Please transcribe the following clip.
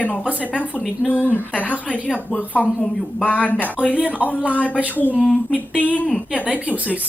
เนาะก็ใช้แป้งฝุ่นนิดนึง แต่ถ้าใครที่แบบ work from home อยู่บ้านแบบเอ้ยเรียนออนไลน์ประชุม meeting อยากได้ผิวส